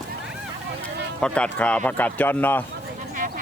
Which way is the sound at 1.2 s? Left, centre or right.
Centre.